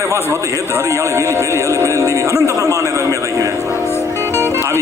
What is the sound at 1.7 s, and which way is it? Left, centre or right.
A man's voice, right.